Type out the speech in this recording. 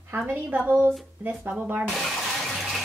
How many bubbles this bubble bar makes.